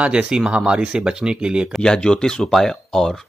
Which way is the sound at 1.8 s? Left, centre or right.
Centre.